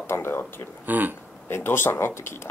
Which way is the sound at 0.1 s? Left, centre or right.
Left.